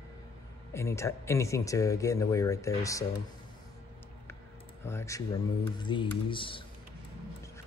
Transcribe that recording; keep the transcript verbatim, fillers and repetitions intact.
any anything to get in the way right there. So I'll actually remove these.